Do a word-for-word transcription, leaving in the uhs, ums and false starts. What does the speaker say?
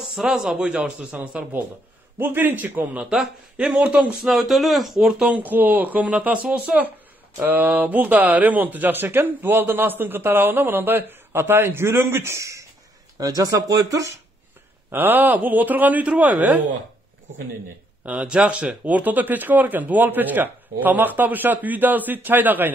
Сразу обой жабыштырсаңыздар болду. Бул биринчи комната. Эми ортоңкусуна өтөлү. Ортоңку комнатасы болсо, бул да ремонту жакшы экен. Дубалдын астыңкы тарабына мынандай атайын жөлөнгүч жасап коюптур. А, бул отурган үй турбайбы, э? Ооба, кухняны. Жакшы. Ортодо печка бар экен, дубал печка. Тамак да бышат, үй да ысыйт, чай да кайнайт.